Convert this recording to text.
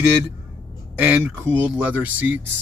Heated and cooled leather seats.